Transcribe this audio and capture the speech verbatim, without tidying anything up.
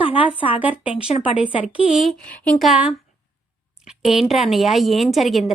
అలా సాగర్ టెన్షన్ పడేసరికి ఇంకా ఏంట్రా అన్నయ్య, ఏం జరిగింది?